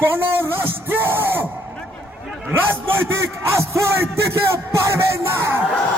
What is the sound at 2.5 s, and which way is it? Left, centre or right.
A man's voice, right.